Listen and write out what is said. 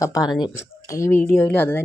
പറഞ്ഞ്. ഈ വീഡിയോയിലും അത്.